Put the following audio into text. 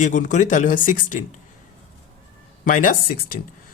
গুণ করি তাহলে হয় 16, -16।